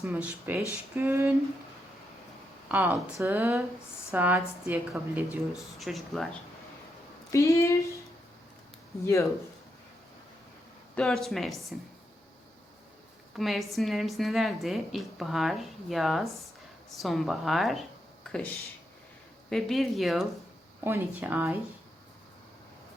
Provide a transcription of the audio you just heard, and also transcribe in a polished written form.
65 gün 6 saat diye kabul ediyoruz çocuklar. Bir yıl 4 mevsim. Bu mevsimlerimiz nelerdi? İlkbahar, yaz, sonbahar, kış. Ve bir yıl 12 ay.